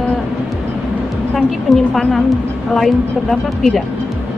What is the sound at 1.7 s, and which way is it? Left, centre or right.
A woman's voice, centre.